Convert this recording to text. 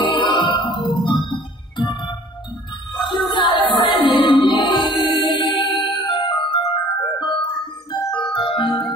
You got a friend in me.